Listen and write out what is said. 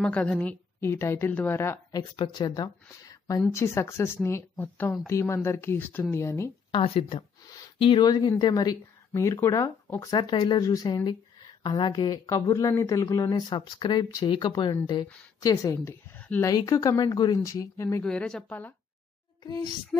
కథని ఈ టైటిల్ ద్వారా ఎక్స్పెక్ట్ చేద్దాం. మంచి సక్సెస్ని మొత్తం టీం అందరికీ ఇస్తుంది అని ఆశిద్దాం. ఈ రోజుకి ఇంతే మరి. మీరు కూడా ఒకసారి ట్రైలర్ చూసేయండి. అలాగే కబుర్లన్నీ తెలుగులోనే సబ్స్క్రైబ్ చేయకపోయి ఉంటే చేసేయండి. లైక్, కమెంట్ గురించి నేను మీకు వేరే చెప్పాలా? కృష్ణ.